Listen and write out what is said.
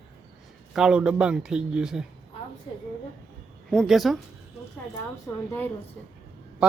કાળું ડબાંગ થઈ ગયું છે. આવશે, જોજો. હું કહેશો? વરસાદ આવશે, અંધારો છે.